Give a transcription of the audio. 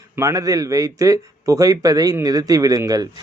மனதில் வைத்து புகைப்பதை நிறுத்திவிடுங்கள்.